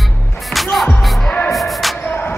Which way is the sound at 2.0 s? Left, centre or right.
Left.